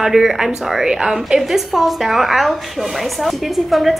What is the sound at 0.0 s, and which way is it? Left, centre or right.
A woman's voice, centre.